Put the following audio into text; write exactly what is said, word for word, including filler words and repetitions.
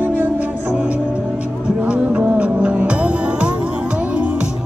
다시.